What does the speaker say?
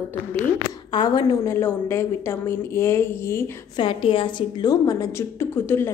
అవుతుంది. ఆవ నూనెలో ఉండే vitamin A, ఈ, ఫ్యాటీ యాసిడ్లు మన జుట్టు కుదుళ్ళ.